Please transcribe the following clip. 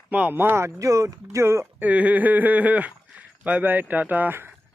મા મા જો જો, બાય બાય, ટાટા.